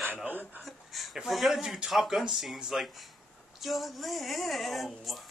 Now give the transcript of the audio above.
If we're gonna do Top Gun scenes, like... Your lips. No.